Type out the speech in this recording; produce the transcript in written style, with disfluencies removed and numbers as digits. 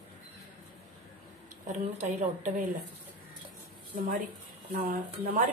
பாருங்க, கையில் ஒட்டவே இல்லை. இந்த மாதிரி நான் இந்த மாதிரி.